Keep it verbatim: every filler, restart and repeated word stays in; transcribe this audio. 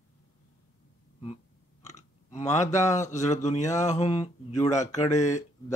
ما دا زړه دنیا هم جوړه کړې.